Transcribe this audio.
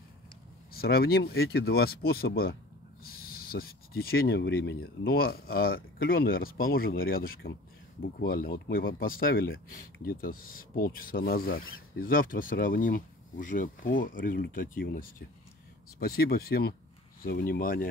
Сравним эти два способа с течением времени. Ну а клены расположены рядышком буквально. Вот мы поставили где-то с полчаса назад. И завтра сравним уже по результативности. Спасибо всем за внимание.